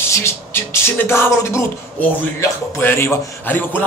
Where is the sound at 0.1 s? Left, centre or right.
Left.